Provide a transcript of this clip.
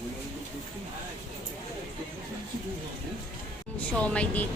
Siomay dito.